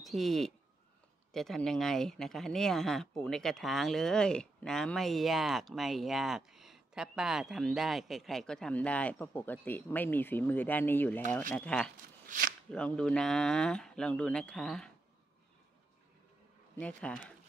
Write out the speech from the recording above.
ที่ จะทำยังไงนะคะ เนี่ยค่ะปลูกในกระถางเลยนะไม่ยากไม่ยาก ถ้าป้าทำได้ใครๆก็ทำได้เพราะปกติไม่มีฝีมือด้านนี้อยู่แล้วนะคะ ลองดูนะ ลองดูนะคะ เนี่ยค่ะ